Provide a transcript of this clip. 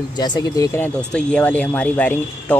जैसे कि देख रहे हैं दोस्तों, ये वाली हमारी वायरिंग।